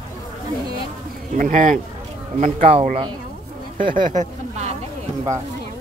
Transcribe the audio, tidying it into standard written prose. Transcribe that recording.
ມັນແຫ້ງ ມັນແຫ້ງ ມັນເກົ່າແລ້ວ. ມັນບານໄດ້ ມັນບານ.